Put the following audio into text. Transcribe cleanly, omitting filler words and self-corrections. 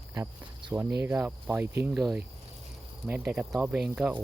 ครับสวนนี้ก็ปล่อยทิ้งเลย แม้แต่กระต๊อบเองก็